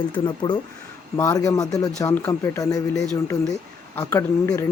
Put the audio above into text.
వెళ్తున్నప్పుడు మార్గ మధ్యలో జాన్కంపేట అనే విలేజ్ ఉంటుంది. అక్కడ నుండి 2